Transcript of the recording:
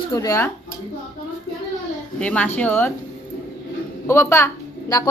करूया. हे मासे होत. ओ बाप्पा, दाखवा.